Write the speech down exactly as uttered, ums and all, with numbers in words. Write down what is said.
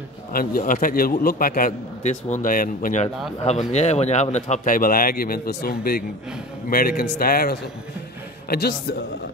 And I tell you, look back at this one day, and when you're having, yeah, when you're having a top table argument with some big American star or something, I just. Uh,